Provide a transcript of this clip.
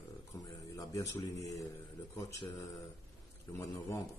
Comme il a bien souligné le coach, le mois de novembre.